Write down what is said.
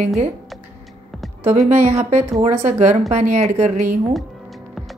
तो अभी मैं यहाँ पे थोड़ा सा गर्म पानी ऐड कर रही हूँ।